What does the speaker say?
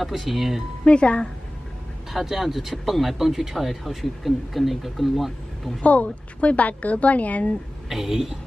不行。为啥？它这样子去蹦来蹦去、跳来跳去，更那个更乱东西。哦，会把隔断帘。哎。